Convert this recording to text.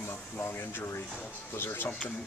A long injury. Was there something